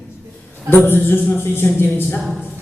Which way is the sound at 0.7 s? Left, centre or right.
Left.